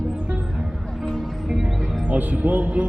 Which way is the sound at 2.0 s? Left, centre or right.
Right.